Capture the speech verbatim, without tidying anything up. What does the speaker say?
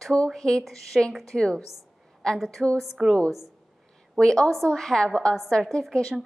two heat shrink tubes, and two screws. We also have a certification.